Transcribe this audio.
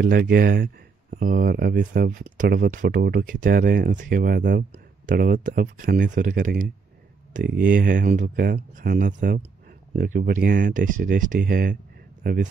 लग गया है और अभी सब थोड़ा बहुत फ़ोटो वोटो खिंचा रहे हैं। उसके बाद अब थोड़ा बहुत अब खाने शुरू करेंगे। तो ये है हम लोग का खाना सब, जो कि बढ़िया है, टेस्टी टेस्टी है। अभी।